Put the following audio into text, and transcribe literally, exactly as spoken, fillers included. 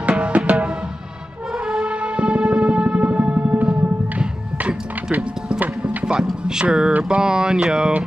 Two, three, four, five. Sherbonio.